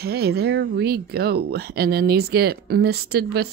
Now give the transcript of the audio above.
Okay, there we go. And then these get misted with